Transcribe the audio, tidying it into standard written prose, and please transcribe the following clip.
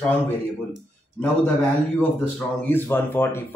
Strong variable. Now the value of the strong is 145.